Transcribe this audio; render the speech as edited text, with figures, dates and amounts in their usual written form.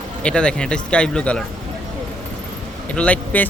এটা দেখেন, এটা sky blue colour, এটা লাইট পেস্ট।